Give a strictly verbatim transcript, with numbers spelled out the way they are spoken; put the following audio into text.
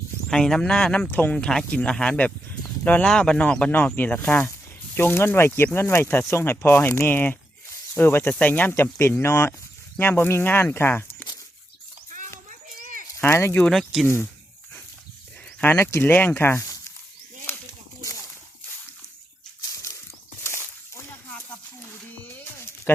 ให้น้ำหน้าน้ำทงหากินอาหารแบบลอล่าบ้านนอกบ้านนอกนี่แหละค่ะ จงเงินไว้เก็บเงินไว้ถ้าส่งให้พ่อให้แม่ เออไว้ถ้าใส่ย่ามจำเป็นเนาะย่ามบ่มีงานค่ะ หาแนวอยู่แนวกิน หาแนวกินแรงค่ะ โอ้ยราคากระปูดี